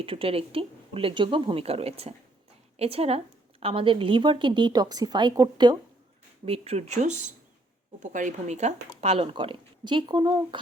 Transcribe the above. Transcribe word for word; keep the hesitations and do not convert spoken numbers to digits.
বিটরুটের একটি উল্লেখযোগ্য ভূমিকা রয়েছে। এছাড়া আমাদের লিভারকে ডিটক্সিফাই করতেও বিটরুট জুস উপকারী ভূমিকা পালন করে। যে কোনো।